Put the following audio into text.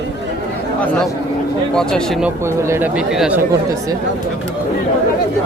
85-90 হলে এটা বিক্রির আশা করতেছে।